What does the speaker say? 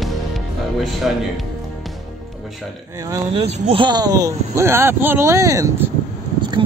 I wish I knew. I wish I knew. Hey Islanders, whoa! Look at that plot of land! It's